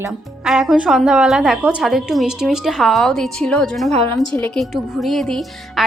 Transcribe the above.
আর এখন সন্ধ্যাবেলা দেখো ছাদে একটু মিষ্টি মিষ্টি হাওয়াও দিচ্ছিলো, ওই জন্য ভাবলাম ছেলেকে একটু ঘুরিয়ে দিই। আর